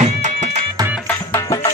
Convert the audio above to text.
(no speech)